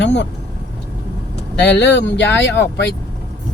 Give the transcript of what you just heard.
ทั้งหมด แต่เริ่มย้ายออกไป